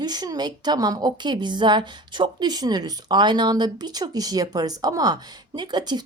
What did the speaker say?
Düşünmek tamam, okey, bizler çok düşünürüz. Aynı anda birçok işi yaparız ama negatif